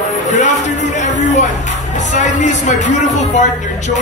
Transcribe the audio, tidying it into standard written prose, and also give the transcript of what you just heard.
Good afternoon, everyone. Beside me is my beautiful partner, Joey.